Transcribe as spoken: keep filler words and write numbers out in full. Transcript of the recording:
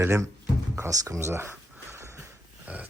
Gelelim kaskımıza. Evet.